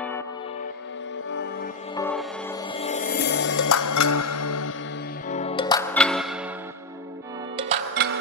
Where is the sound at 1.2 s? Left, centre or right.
Left.